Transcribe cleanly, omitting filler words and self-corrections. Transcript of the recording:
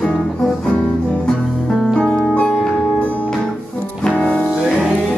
(no speech)